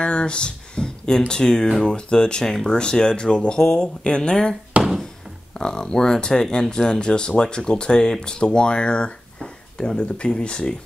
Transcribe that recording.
Wires into the chamber. See, I drilled a hole in there. We're going to take and then just electrical taped the wire down to the PVC.